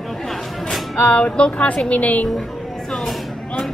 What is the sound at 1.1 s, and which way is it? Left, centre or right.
A woman's voice, left.